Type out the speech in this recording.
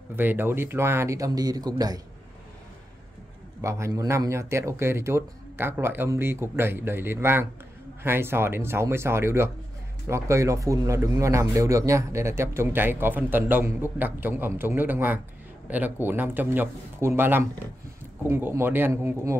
Về đấu đít loa, đít âm ly, đít cục đẩy. Bảo hành 1 năm nha, test ok thì chốt. Các loại âm ly cục đẩy, đẩy lên vang, 2 sò đến 60 sò đều được. Loa cây, loa phun, loa đứng, loa nằm đều được nhá. Đây là tép chống cháy, có phân tần đồng, đúc đặc chống ẩm, chống nước đàng hoàng. Đây là củ nam châm nhập, cun 35. Khung gỗ màu đen, khung gỗ màu.